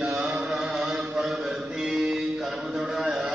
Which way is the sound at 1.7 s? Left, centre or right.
Centre.